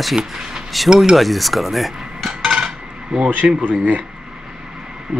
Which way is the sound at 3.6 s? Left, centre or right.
Right.